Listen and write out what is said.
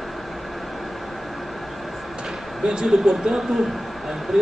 Vendido, portanto, a empresa.